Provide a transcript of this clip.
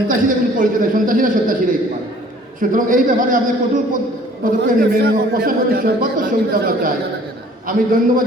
সন্ত্রাসীদের কোনো পরিচয় নেই, সন্ত্রাসীরা সন্ত্রাসীরাই পায়। সুতরাং এই ব্যাপারে আপনি কঠোর পদক্ষেপ নেবেন এবং প্রশাসনের সর্বাত্মক সহযোগিতা আমরা চাই। আমি ধন্যবাদ।